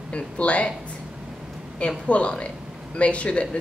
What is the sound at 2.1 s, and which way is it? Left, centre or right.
Speech, left.